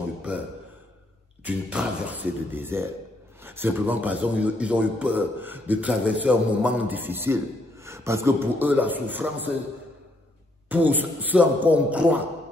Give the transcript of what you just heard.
Ont eu peur d'une traversée de désert. Simplement parce qu'ils ont eu peur de traverser un moment difficile. Parce que pour eux, la souffrance, pour ce en quoi on croit,